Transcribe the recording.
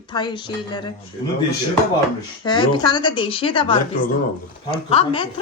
Tayır şeyleri. Bunun değişiği de varmış. Yok. He, bir tane de değişiği de var bizde. Metrodan aldım. Panko, Ha.